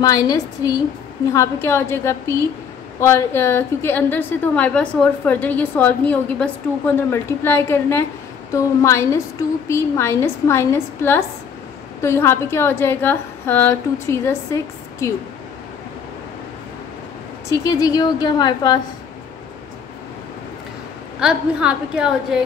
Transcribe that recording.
-3, यहाँ पे क्या हो जाएगा p, और क्योंकि अंदर से तो हमारे पास और फर्दर ये सॉल्व नहीं होगी, बस 2 को अंदर मल्टीप्लाई करना है, तो -2p minus minus plus, तो यहाँ पे क्या हो जाएगा 2 3 ज़ा 6 q। ठीक है जी, ये हो गया हमारे पास। अब यहाँ पे क्या हो जाएगा?